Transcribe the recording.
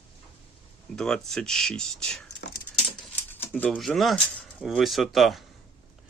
26 довжина, висота.